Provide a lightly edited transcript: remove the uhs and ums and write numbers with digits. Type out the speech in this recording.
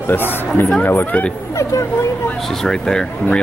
This meeting Hello Kitty. I can't believe it. She's right there in real.